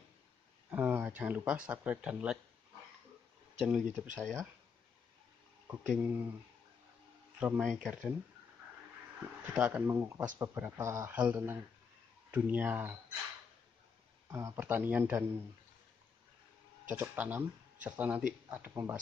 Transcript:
Jangan lupa subscribe dan like channel YouTube saya, Cooking from My Garden. Kita akan mengupas beberapa hal tentang dunia pertanian dan cocok tanam, serta nanti ada pembahasan.